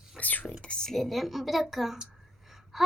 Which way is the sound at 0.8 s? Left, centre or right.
Centre.